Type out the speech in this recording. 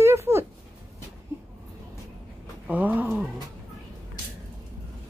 Your foot. Oh.